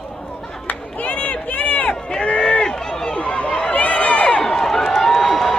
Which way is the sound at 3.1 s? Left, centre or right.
Left.